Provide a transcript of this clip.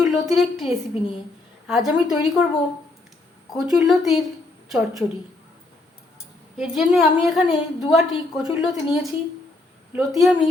লতির একটি রেসিপি নিয়ে। আজ আমি তৈরি করব কচুর লতির চচ্চড়ি। এর জন্য আমি এখানে দুয়াটি কচুর লতি নিয়েছি। লতি আমি